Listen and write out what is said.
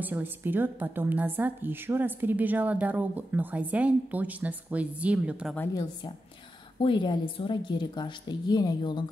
Бросилась вперед, потом назад, еще раз перебежала дорогу, но хозяин точно сквозь землю провалился. O irəli, sonra geri qaçdı. Yenə yolun.